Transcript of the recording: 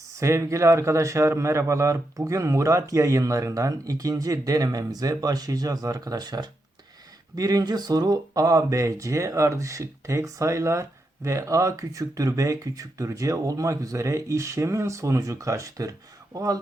Sevgili arkadaşlar merhabalar. Bugün Murat Yayınlarından ikinci denememize başlayacağız arkadaşlar. Birinci soru A, B, C ardışık tek sayılar ve A küçüktür B küçüktür C olmak üzere işlemin sonucu kaçtır? O halde